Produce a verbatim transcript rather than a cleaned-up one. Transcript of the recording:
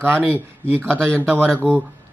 కానీ ఈ కథ ఎంతవరకు?